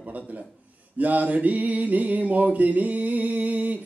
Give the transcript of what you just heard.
படத்தில் யாரடி நீ மோகினி.